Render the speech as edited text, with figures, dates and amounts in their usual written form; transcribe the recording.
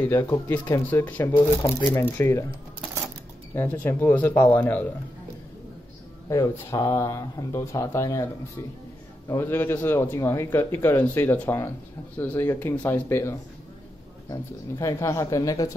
里的 cookies cream 是全部是 complimentary 的，你看这全部都是包完了的，还有茶，很多茶袋那些东西。然后这个就是我今晚一个人睡的床了，这是一个 king size bed 咯，这样子，你看一看它跟那个。